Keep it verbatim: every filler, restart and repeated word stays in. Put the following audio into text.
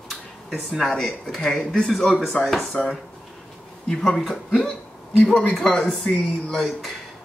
It's not it, okay? This is oversized, so you probably can't, you probably can't see like.